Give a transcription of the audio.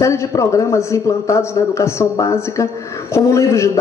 Série de programas implantados na educação básica, como o livro